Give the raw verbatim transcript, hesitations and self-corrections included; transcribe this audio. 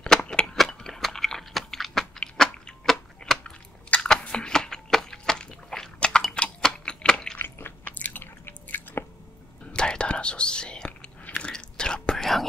달달한 소스에 트러플 향이.